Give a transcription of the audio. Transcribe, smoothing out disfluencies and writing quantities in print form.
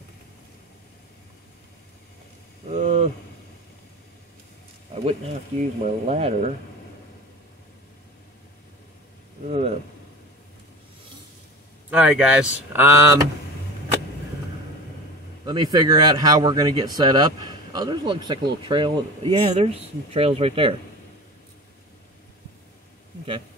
I wouldn't have to use my ladder. I don't know. All right, guys. Let me figure out how we're going to get set up. Oh, there's looks like a little trail. Yeah, there's some trails right there. Okay.